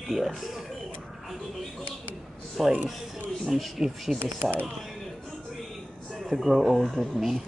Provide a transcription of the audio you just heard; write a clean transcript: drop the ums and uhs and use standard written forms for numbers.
Place if she decides to grow old with me.